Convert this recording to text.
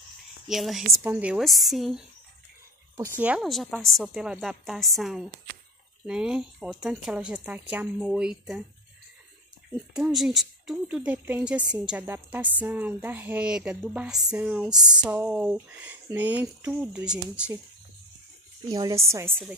E ela respondeu assim, porque ela já passou pela adaptação, né? Ó, tanto que ela já tá aqui a moita. Então, gente, tudo depende, assim, de adaptação, da rega, do bação, sol, né? Tudo, gente. E olha só essa daqui.